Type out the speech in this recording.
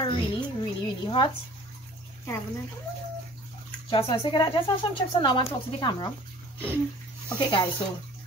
Really, really, really hot. Just a second, just have some chips and now I talk to the camera. Okay guys, so.